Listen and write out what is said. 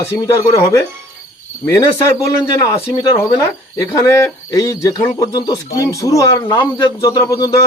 80 metre করে হবে। NS সাহেব বললেন যে না, 80 মিটার হবে না, এখানে এই যেখান পর্যন্ত স্কিম শুরু আর নাম যতটা পর্যন্ত।